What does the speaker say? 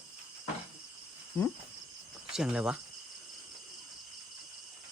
หืม เสียงอะไรวะ